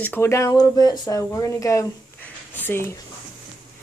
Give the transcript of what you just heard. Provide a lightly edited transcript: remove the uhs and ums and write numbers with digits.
It's cooled down a little bit, so we're gonna go see.